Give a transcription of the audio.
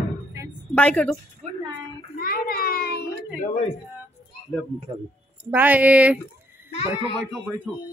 Bye कर दो। Good night. Bye bye. ले अपनी चाबी। बाय। बैठो बैठो बैठो।